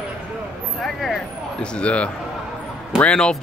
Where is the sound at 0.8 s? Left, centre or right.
Centre.